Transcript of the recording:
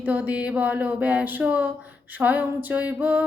দেবল ব্যাস স্বয়ং চৈব।